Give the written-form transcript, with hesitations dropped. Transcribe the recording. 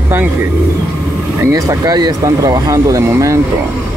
Tanque. En esta calle están trabajando de momento.